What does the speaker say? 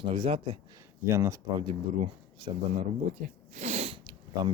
Взяти. Я насправді беру в себе на роботі. Там.